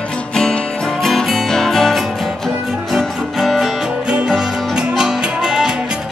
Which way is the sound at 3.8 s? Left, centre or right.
Centre.